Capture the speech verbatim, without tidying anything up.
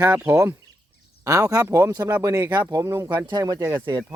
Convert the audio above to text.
ครับผม เอาครับผมสำหรับวันนี้ครับผมหนุ่มขวัญชัยมวใจเกษตร